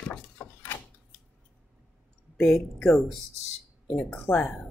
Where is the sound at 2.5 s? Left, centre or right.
Centre.